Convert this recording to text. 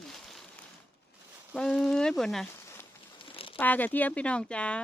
เปิดพุ่นน่ะ ป่ากระเทียมพี่น้องจ้า